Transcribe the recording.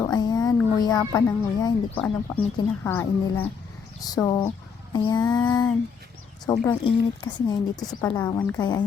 So, ayan, nguya pa ng nguya. Hindi ko alam kung anong kinakain nila. So, ayan. Sobrang init kasi ngayon dito sa Palawan. Kaya,